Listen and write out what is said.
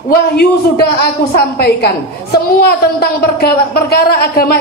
Wahyu sudah aku sampaikan. Semua tentang perkara agama.